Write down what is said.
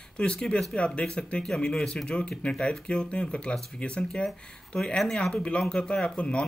तो इसकी बेस पे आप देख सकते हैं कि अमीनो एसिड जो कितने टाइप के होते हैं, उनका क्लासिफिकेशन क्या है। तो एन यहाँ पे बिलोंग करता है आपको नॉन।